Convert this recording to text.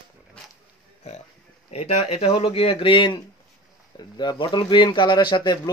হ্যাঁ, এটা হলো গিয়ে green, bottle green কালারের সাথে ব্লু।